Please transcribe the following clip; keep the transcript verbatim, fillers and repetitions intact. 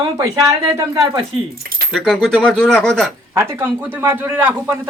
તમે પૈસા આલી દે તમ તાર પછી. તે કંકુ તમારે જોડે રાખો તાર. હા, તે કંકુ તો મારા જોડે રાખું પણ.